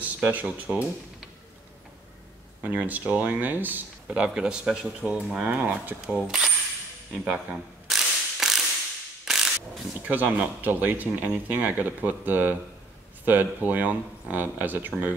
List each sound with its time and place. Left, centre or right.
0.0 s a sound: right
0.6 s speech: centre
2.6 s speech: right
4.3 s speech: centre
6.2 s coin: centre
7.3 s mechanisms: centre
10.0 s speech: right